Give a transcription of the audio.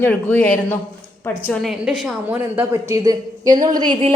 ഒഴുകുകയായിരുന്നു. പഠിച്ചോനെ, എന്റെ ഷാമോൻ എന്താ പറ്റിയത് എന്നുള്ള രീതിയിൽ.